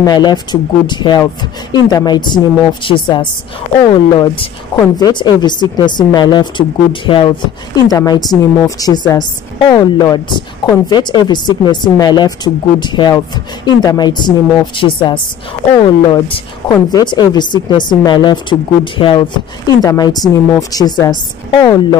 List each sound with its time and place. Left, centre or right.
0.0 s a woman's voice: centre